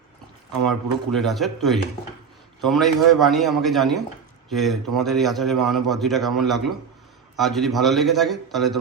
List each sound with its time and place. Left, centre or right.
1.1 s a man's voice: centre